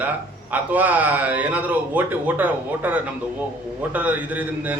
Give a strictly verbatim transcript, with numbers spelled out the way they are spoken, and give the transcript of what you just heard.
ಅಥವಾ ಏನಾದರೂ vote voter voter ನಮ್ಮದು ವೋಟರ್ ಇದ್ರಿಂದ.